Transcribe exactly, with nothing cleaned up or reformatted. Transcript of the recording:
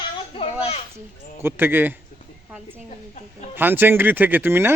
কোত্থেকে? হানচেংগ্রি থেকে। তুমি না?